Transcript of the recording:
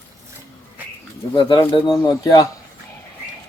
ഇതിപ്പോ എത്ര ഉണ്ടെന്ന് നോക്കിയാ.